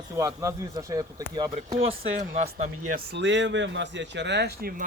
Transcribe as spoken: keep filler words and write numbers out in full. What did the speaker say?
Працювати. У нас, дивіться, ще є тут такі абрикоси, у нас там є сливи, у нас є черешні, у нас